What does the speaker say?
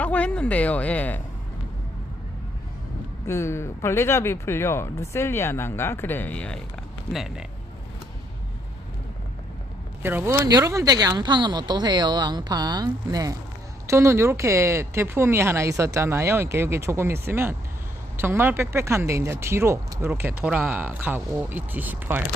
라고 했는데요. 예. 그 벌레잡이 풀려 루셀리아나인가 그래요, 이 아이가. 네네. 여러분 댁의 앙팡은 어떠세요? 앙팡. 네. 저는 요렇게 대품이 하나 있었잖아요. 이렇게 여기 조금 있으면 정말 빽빽한데 이제 뒤로 이렇게 돌아가고 있지 싶어요.